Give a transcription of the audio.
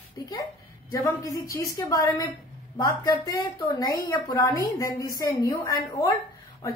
ठीक है, जब हम किसी चीज के बारे में बात करते हैं तो नई या पुरानी, then we say new and old. और